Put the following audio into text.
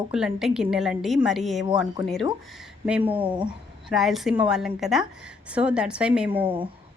అంటే గిన్నెలండి, మరి ఏవో అనుకునేరు. మేము రాయలసీమ వాళ్ళం కదా, so that's why మేము.